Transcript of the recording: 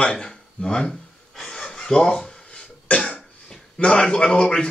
Nein. Nein? Doch. Nein, so einfach wird man nicht.